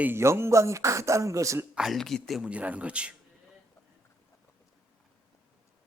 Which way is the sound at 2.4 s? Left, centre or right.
Centre.